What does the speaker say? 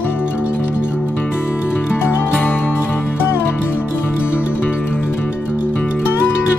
(no speech)